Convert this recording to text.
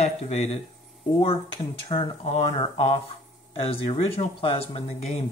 Activated or can turn on or off as the original Plazma in the game